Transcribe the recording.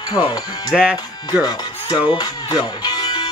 Oh, that girl so dope.